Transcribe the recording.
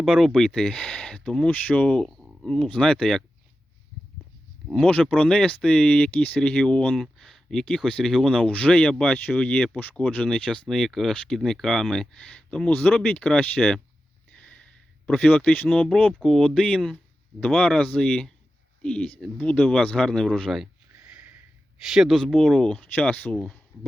Робити, тому що, ну, знаєте, як може пронести якийсь регіон, в якихось регіонах вже, я бачу, є пошкоджений часник шкідниками. Тому зробіть краще профілактичну обробку один, два рази, і буде у вас гарний врожай. Ще до збору часу.